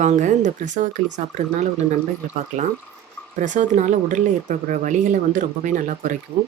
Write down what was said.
வாங்க இந்த பிரசவ களி சாப்பிட்றதுனால உள்ள நன்மைகளை பார்க்கலாம். பிரசவத்தினால உடலில் ஏற்படுற வலிகளை வந்து ரொம்பவே நல்லா குறைக்கும்.